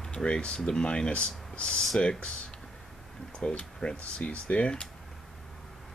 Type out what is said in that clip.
Raised to the minus 6, and close parentheses there.